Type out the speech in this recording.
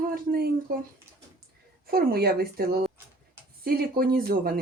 Гарненько. Форму я вистелила силіконізованим.